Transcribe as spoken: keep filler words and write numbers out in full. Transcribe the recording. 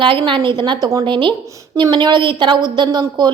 ಹಾಗಾಗಿ ನಾನು ಇದನ್ನು ತೊಗೊಂಡೇನಿ. ನಿಮ್ಮ ಮನೆಯೊಳಗೆ ಈ ಥರ ಉದ್ದಂದು ಒಂದು ಕೋಲು.